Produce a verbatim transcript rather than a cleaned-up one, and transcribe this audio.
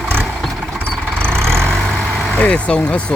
เอ้ยทรงเขาสวย.